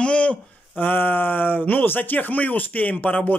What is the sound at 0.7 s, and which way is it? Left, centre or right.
Speech, left.